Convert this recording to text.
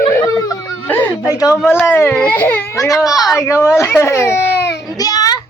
Ikaw pala eh. Ikaw pala eh. Hindi ah.